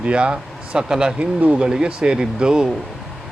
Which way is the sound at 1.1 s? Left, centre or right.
Right.